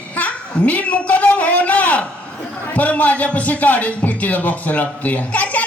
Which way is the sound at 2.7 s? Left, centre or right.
Left.